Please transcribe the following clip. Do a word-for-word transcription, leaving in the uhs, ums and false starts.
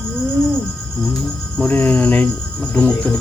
Hmm. Mo rin na madungog to.